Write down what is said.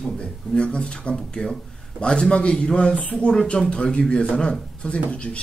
건데 그럼 여기 가서 잠깐 볼게요. 마지막에 이러한 수고를 좀 덜기 위해서는 선생님도 지금.